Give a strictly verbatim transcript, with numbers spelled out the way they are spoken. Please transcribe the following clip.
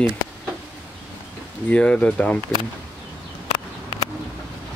Here the dumping.